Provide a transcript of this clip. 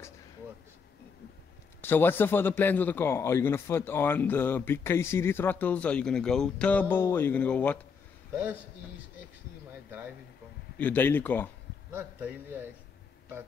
Works. So what's the further plans with the car? Are you gonna fit on the big K-series throttles? Are you gonna go turbo? Are you gonna go what? This is actually my driving car. Your daily car? Not daily, but